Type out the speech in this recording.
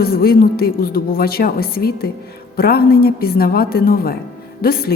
Розвинути у здобувача освіти прагнення пізнавати нове, досліджувати.